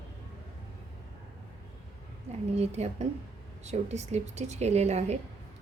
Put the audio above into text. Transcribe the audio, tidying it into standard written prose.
आणि जिथे आपण शेवटी स्लिप स्टिच केलेला आहे.